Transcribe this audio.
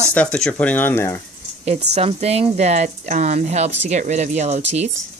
Stuff that you're putting on there? It's something that helps to get rid of yellow teeth.